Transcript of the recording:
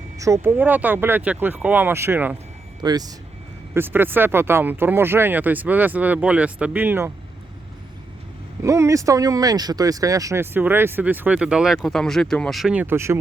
Що у поворотах, блядь, як легкова машина. То есть без прицепа там торможення, то есть веде себе більш стабільно. Ну, міста в ньому менше, то есть, конечно, якщо в рейси десь ходити далеко, там жити в машині, то чим.